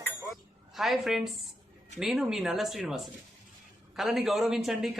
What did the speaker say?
Hi friends, నేను మీ నల్ల శ్రీనివాసుని. కళని గౌరవించండి.